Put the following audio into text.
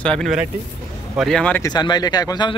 Soybean variety. और ये हमारे किसान भाई लेके आए, कौन सा?